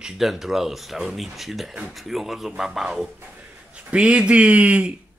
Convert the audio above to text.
Incident la ăsta, un incident, eu văzut babau. Speedy!